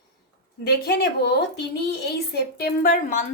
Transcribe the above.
দেখে নেব তিনি এই সেপ্টেম্বর মান্থ।